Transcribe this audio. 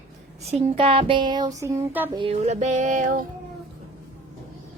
Sinka bell, Sinka bell la bell.